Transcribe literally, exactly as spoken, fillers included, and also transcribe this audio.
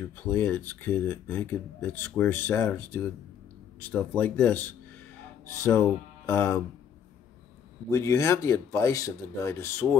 Planets could, that could, that square Saturn's doing stuff like this. So um, when you have the advice of the Nine of Swords,